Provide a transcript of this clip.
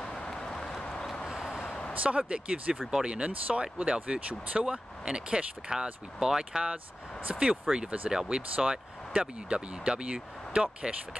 So I hope that gives everybody an insight with our virtual tour, and at Cash for Cars we buy cars, so feel free to visit our website www.cashforcars.